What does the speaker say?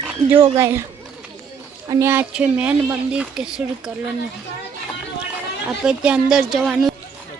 જો ગયા, અને આ છે મેન મંદિર કેસરી કલરનું. આપણે ત્યાં અંદર જવાનું.